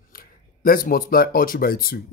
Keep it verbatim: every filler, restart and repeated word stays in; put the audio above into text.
Let's multiply all three by two.